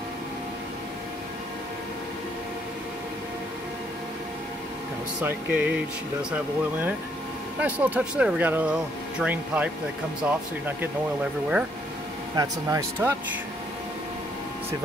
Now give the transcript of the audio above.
Got a sight gauge. She does have oil in it. Nice little touch there. We got a little drain pipe that comes off so you're not getting oil everywhere. That's a nice touch. See if